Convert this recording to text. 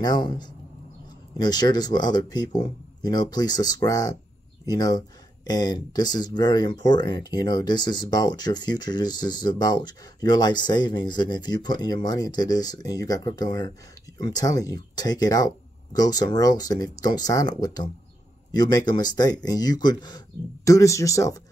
Now, you know, share this with other people. You know, please subscribe, you know, and this is very important. You know, this is about your future. This is about your life savings. And if you're putting your money into this and you got crypto in here, I'm telling you, take it out, go somewhere else, and if don't sign up with them, you'll make a mistake. And you could do this yourself.